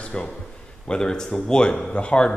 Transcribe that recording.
Scope, whether it's the wood, the hardwood.